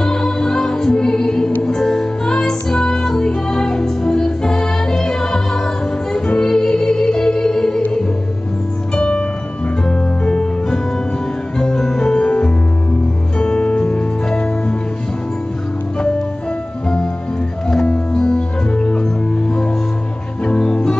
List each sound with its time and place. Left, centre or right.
0.0 s music: centre
6.1 s music: left
6.4 s music: centre
8.9 s music: left
12.2 s music: left
18.1 s music: centre
18.7 s organ: left
20.4 s music: left